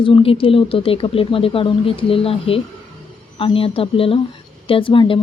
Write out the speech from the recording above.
शिजवून घेतलेलं होतं ते एका प्लेटमध्ये काढून घेतलेलं आहे. आणि आता आपल्याला त्याच भांड्यामध्ये.